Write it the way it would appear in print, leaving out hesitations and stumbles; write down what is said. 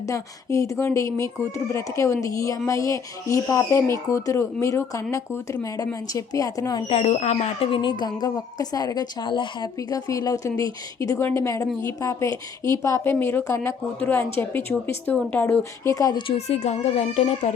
ఇదిగోండి మీ కూతురు బ్రతికే ఉంది, ఈ అమ్మాయే, ఈ పాపే మీ కూతురు, మీరు కన్న కూతురు మేడం అని చెప్పి అతను అంటాడు. ఆ మాట విని గంగ ఒక్కసారిగా చాలా హ్యాపీగా ఫీల్ అవుతుంది. ఇదిగోండి మేడం, ఈ పాపే మీరు కన్న కూతురు అని చెప్పి చూపిస్తూ ఉంటాడు. ఇక అది చూసి గంగ వెంటనే.